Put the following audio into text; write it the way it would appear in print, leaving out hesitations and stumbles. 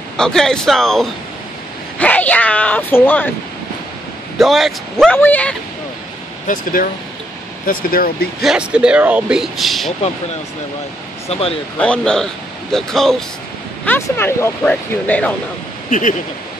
Okay, so, hey y'all, for one, don't ask, where we at? Pescadero. Pescadero Beach. Pescadero Beach. Hope I'm pronouncing that right. Somebody will correct On the coast. How somebody gonna correct you and they don't know?